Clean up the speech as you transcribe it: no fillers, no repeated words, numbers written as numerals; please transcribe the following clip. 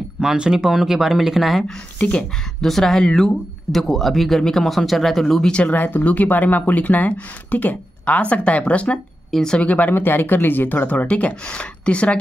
मानसूनी पवनों के बारे में लिखना है, ठीक है। दूसरा है लू, देखो अभी गर्मी का मौसम चल रहा है तो लू भी चल रहा है, तो लू के बारे में आपको लिखना है, ठीक है। आ सकता है प्रश्न, इन सभी के बारे में तैयारी कर लीजिए थोड़ा थोड़ा, ठीक है। तीसरा।